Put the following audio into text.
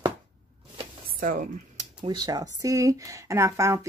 So we shall see. And I found